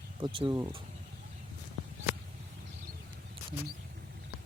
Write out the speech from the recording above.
প্রচুর।